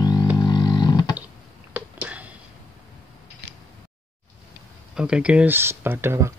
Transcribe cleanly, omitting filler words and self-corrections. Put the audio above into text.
Oke guys, pada waktu